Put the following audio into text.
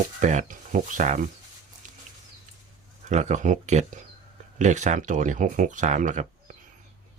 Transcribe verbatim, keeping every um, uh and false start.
หกแปดหกสาม แล้วก็หกเจ็ด เลขสามตัวนี่หกหกสามแล้วก็